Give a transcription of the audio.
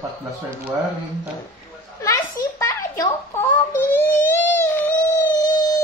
14 Februari ntar. Masih Pak Jokowi.